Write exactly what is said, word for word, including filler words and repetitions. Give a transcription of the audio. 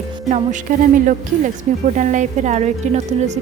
নমস্কার, আমি Lakshmi, Lakshmi food and লাইফের আরও একটি নতুন রেসিপি।